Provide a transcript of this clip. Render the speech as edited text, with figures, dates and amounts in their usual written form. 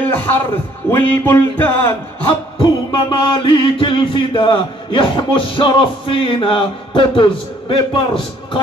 الحرث والبلدان هبوا مماليك الفداء، يحموا الشرف فينا قطز ببرص.